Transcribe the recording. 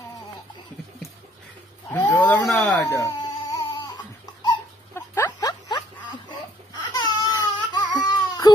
দেওয়া যাবে না এটা।